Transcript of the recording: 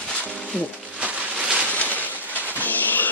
お。